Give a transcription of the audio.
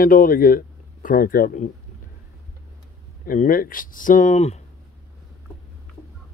Handle to get it crunk up and mixed some.